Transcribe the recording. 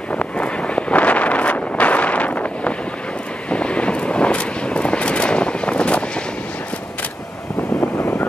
(no speech)